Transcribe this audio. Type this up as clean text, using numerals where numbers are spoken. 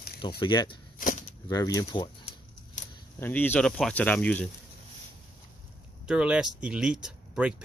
Don't forget, very important. And these are the parts that I'm using. Duralast Elite brake